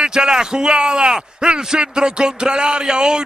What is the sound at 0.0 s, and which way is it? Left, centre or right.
A man's voice, right.